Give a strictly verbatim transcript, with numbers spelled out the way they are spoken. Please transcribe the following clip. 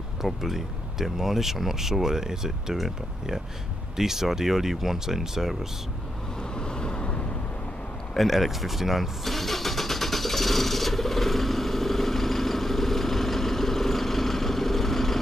Probably demolished. I'm not sure what it is it doing, but yeah, these are the only ones in service. N L X fifty-nine.